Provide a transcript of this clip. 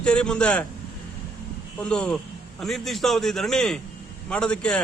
ಕಚೇರಿ ಮುಂದೆ ಒಂದು ಅನಿರ್ದಿಷ್ಟಾವಧಿ ಧರಣಿ ಮಾಡೋದಕ್ಕೆ.